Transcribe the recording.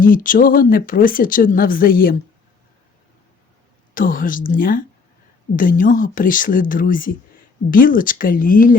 Нічого не просячи навзаєм. Того ж дня до нього прийшли друзі білочка Ліля.